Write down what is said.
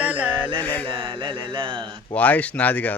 Voice నాది కాదు.